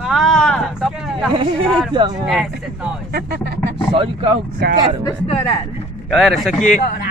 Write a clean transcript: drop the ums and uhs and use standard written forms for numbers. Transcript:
Ah, só de carro caro, esquece, é nóis. Só de carro caro, velho. Galera, isso aqui.